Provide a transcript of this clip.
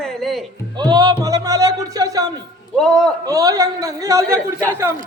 மேலே. ஓ, மலை மேலே குடிச்சா சாமி. ஓ. ஓ, எங்க நங்கையால் தான் குடிச்சா சாமி.